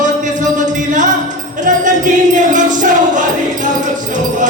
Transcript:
होते सोबतीला. रतनजीने वृक्ष उभारीला, वृक्ष.